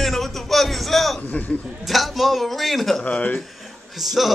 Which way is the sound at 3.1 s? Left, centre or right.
Left.